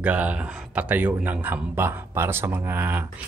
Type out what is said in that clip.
Patayo ng hamba para sa mga